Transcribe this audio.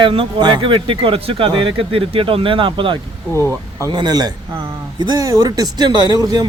ആയിരുന്നു, കുറെയൊക്കെ വെട്ടി കുറച്ച് കഥയിലൊക്കെ തിരുത്തിയിട്ട് 1:40 ആക്കി. ഓ, അങ്ങനെയല്ലേ? ഇത് ഒരു ട്വിസ്റ്റ് ഉണ്ടോ? അതിനെ കുറിച്ച് ഞാൻ.